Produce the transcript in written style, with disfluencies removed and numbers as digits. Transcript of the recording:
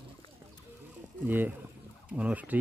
ये मोनेस्ट्री।